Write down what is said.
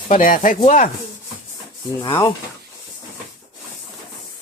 ปลาแดกไทยครัว เอา